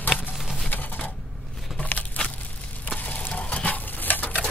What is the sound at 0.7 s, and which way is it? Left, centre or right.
Typewriter, left.